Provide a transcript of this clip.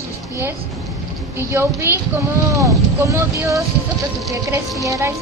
Sus pies. Y yo vi cómo Dios hizo que su pie creciera y